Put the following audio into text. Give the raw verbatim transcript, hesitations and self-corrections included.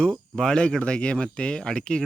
ಬಾಳೆ ಗಿಡದಾಗೆ ಮತ್ತು ಅಡಿಕೆ.